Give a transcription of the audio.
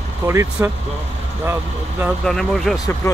Kolica, da ne može da se prođe.